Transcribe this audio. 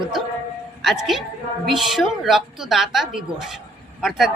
আজকে বিশ্ব রক্তদাতা দিবস, অর্থাৎ।